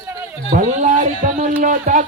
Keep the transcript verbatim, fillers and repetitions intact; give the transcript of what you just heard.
Ballari గనుల్లో.